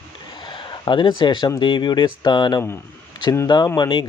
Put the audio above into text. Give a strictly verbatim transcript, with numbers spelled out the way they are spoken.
അതിനുശേഷം ദേവിയുടെ സ്ഥാനം ചിന്താമണി.